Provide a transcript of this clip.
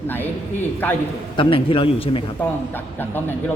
ไหนที่ใกล้ที่สุด ตำแหน่งที่เราอยู่ใช่ไหมครับ ถูกต้องจากตำแหน่งที่เรา